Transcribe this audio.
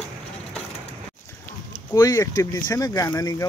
कोही एक्टिभ नि छैन, गाना नि।